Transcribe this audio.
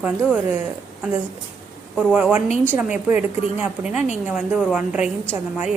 வந்து ஒரு 1 இன்ச் நம்ம எப்போ எடுக்கிறீங்க அப்படின்னா நீங்கள் வந்து ஒரு 1.5 இன்ச் அந்த மாதிரி.